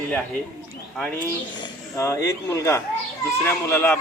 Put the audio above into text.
आहे आणि एक मुलगा दुसऱ्या मुलाला.